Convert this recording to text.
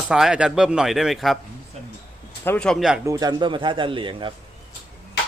ซ้ายอาจารย์เบิ้มหน่อยได้ไหมครับ ท่านผู้ชมอยากดูอาจารย์เบิ้มมาท้าอาจารย์เหลียงครับ